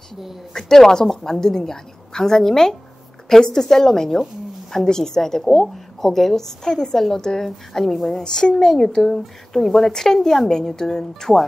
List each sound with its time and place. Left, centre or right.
0.1 s speech: centre
0.5 s a woman's voice: centre
8.2 s a woman's voice: centre